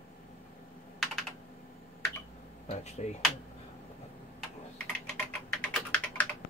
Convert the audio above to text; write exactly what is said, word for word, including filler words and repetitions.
Actually,